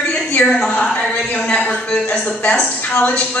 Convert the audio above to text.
30th year in the Hawkeye Radio Network booth as the best college